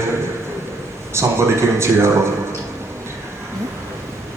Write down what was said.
സംവദിക്കുകയും ചെയ്യാറുണ്ട്.